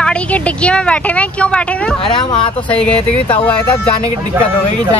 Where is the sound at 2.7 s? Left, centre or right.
Centre.